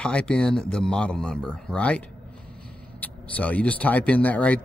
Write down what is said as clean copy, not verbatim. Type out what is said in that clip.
Type in the model number, right? So you just type in that right